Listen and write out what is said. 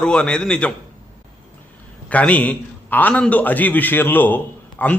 అనేది నిజం. కానీ ఆనంద్ అజీ విషయంలో.